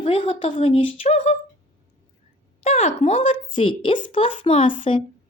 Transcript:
Виготовлені з чого? Так, молодці, із пластмаси.